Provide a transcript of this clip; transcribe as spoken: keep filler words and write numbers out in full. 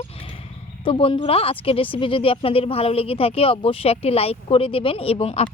তো বন্ধুরা, আজকের রেসিপি যদি আপনাদের ভালো লেগে থাকে অবশ্যই একটি লাইক করে দেবেন এবং।